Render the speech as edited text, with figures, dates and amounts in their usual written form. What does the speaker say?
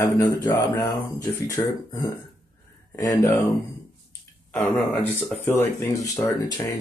Have another job now, Jiffy Trip. And I don't know, I feel like things are starting to change.